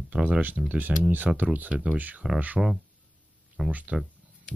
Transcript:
Прозрачными, то есть они не сотрутся. Это очень хорошо, потому что